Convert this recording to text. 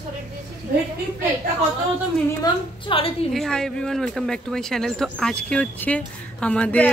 ভেটকি প্লেটটা কত হতো? Minimum 350। Hey, hi everyone, welcome back to my channel. তো আজকে হচ্ছে আমাদের